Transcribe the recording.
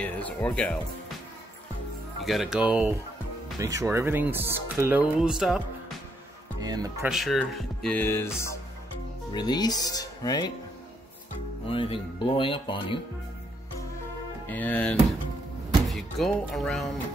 Is or gal. You gotta go make sure everything's closed up and the pressure is released, right? Don't want anything blowing up on you. And if you go around